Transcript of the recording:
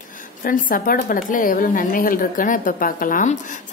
Friends, சப்போட்டா பழத்தில் எவ்வளோ நன்மைகள் இருக்குன்னு இப்போ பார்க்கலாம்.